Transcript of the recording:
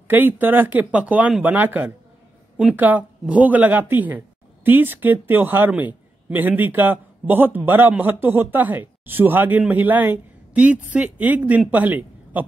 कई तरह के पकवान बनाकर उनका भोग लगाती हैं। तीज के त्योहार में मेहंदी का बहुत बड़ा महत्व होता है। सुहागिन महिलाएं तीज से एक दिन पहले।